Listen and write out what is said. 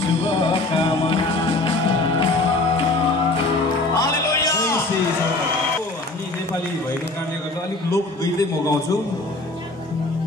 शुभकामना। हामी नेपाली भएको कारणले गर्दा अलिक लोकगीतै म गाउँछु।